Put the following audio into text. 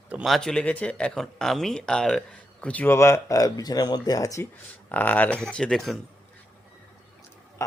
তো মা চলে গেছে, এখন আমি আর কুচি বাবা বিছানার মধ্যে আছি। আর হচ্ছে দেখুন।